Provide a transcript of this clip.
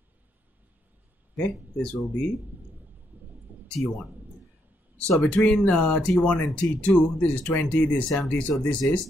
Okay, this will be T1. So between T1 and T2, this is 20, this is 70, so this is